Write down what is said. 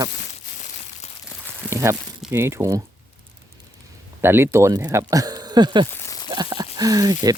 นี่ครับอยู่ในถุง แต่ลิโตนนะครับ เห็ด